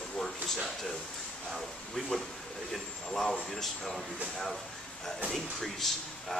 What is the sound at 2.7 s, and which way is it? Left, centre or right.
Speech, centre.